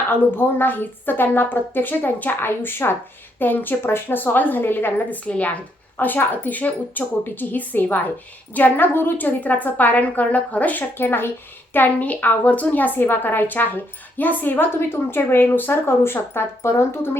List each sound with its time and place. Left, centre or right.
0.1 s a woman's voice: left
5.1 s a woman's voice: centre; by 17.1 s left